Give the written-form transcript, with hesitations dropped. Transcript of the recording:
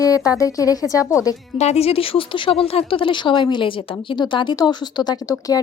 তাদেরকে রেখে যাব। দাদি যদি সুস্থ সবল থাকতো তাহলে সবাই মিলে যেতাম, কিন্তু দাদি তো অসুস্থ, তাকে তো কেয়ার।